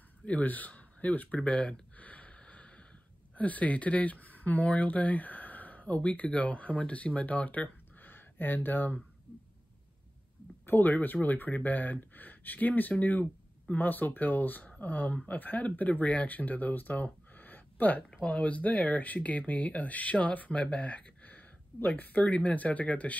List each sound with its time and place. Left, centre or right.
0.2 s a sound: left
3.3 s speech: left
10.6 s speech: left